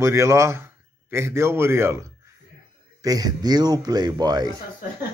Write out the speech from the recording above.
Murilo, ó. Perdeu, Murilo. Perdeu o Playboy.